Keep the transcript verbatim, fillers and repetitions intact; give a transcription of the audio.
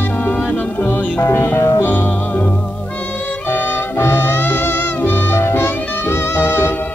สายลมโชยอยู่ปลิวมา